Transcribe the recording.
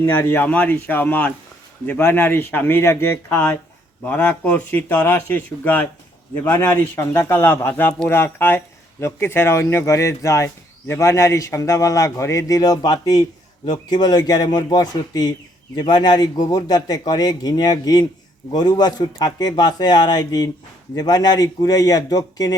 নারী আমারই সমান, যেবা নারী স্বামীর আগে খায়, ভরা করছি তরাসে শুকায়। যেবা নারী সন্ধ্যাকালা ভাজা পোড়া খায়, লক্ষ্মী ছাড়া অন্য ঘরে যায়। যেবা নারী সন্ধ্যাবেলা ঘরে দিল বাতি, লক্ষ্মী বলে গেলে মোর বসতি। যেবা নারী গোবর দাঁতে করে ঘিনিয়া ঘিন, গরু বাছুর থাকে বাসে আড়াই দিন। যেবা নারী কুড়াইয়া দক্ষিণে।